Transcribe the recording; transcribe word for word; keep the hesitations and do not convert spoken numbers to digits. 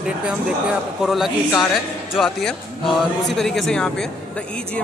Date पे हम देखते हैं कोरोला की कार है जो आती है, और उसी तरीके से यहाँ पे the E G.